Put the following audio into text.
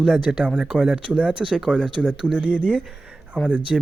চুলার যেটা আমাদের কয়লার চুলা আছে, সেই কয়লার চুলায় তুলে দিয়ে দিয়ে আমাদের যে।